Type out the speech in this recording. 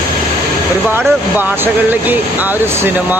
ഒരുപാട് ഭാഷകളിലേക്ക് ആ ഒരു സിനിമ.